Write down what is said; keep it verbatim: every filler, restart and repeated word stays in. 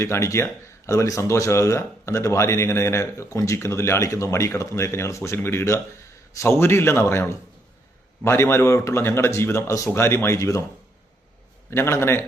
കാണിക്കുക, അത് വലിയ സന്തോഷമാകുക, എന്നിട്ട് ഭാര്യനെ ഇങ്ങനെ ഇങ്ങനെ കൊഞ്ചിക്കുന്നതും ലാളിക്കുന്നതും മടി കിടത്തുന്നതൊക്കെ ഞങ്ങൾ സോഷ്യൽ മീഡിയ ഇടുക. സൗകര്യമില്ലെന്നാണ് പറയാനുള്ളത്. ഭാര്യമാരുമായിട്ടുള്ള ഞങ്ങളുടെ ജീവിതം അത് സ്വകാര്യമായ ജീവിതമാണ്. ഞങ്ങളങ്ങനെ.